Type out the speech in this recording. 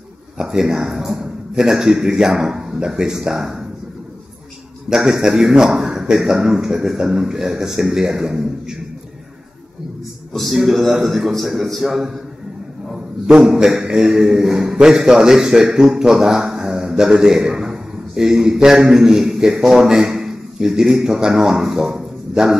Appena ci sbrighiamo da questa riunione, da questo annuncio, da questa assemblea di annuncio. Possibile data di consacrazione? Dunque, questo adesso è tutto da vedere. I termini che pone il diritto canonico dal